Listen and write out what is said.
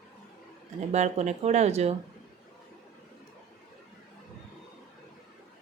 અને બાળકોને ખવડાવજો.